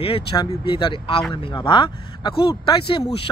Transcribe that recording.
ချမ်းပြပြည်သားတွေအားလုံးမင်္ဂလာပါ။အခုတိုက်စစ်မှု